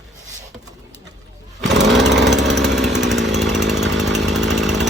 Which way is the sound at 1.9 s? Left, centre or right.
Centre.